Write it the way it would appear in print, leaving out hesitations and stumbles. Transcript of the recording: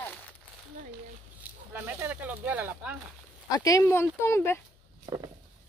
La meta es de que los duela la planja. Aquí hay un montón, ¿ves?